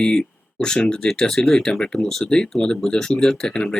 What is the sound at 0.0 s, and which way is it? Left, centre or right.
Speech, centre.